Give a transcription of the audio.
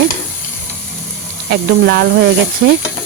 একদম লাল হয়ে গেছে।